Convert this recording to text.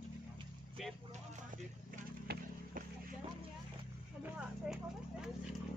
Bip. Bip. Jalan ya. Ada.